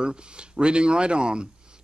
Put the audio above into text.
Reading right on.